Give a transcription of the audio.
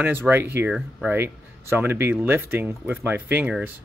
One is right here, right? So I'm going to be lifting with my fingers.